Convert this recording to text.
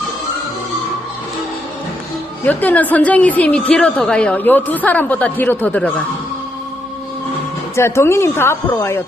요때는 선정희 쌤이 뒤로 더 가요. 요 두 사람보다 뒤로 더 들어가. 자, 동희님 더 앞으로 와요.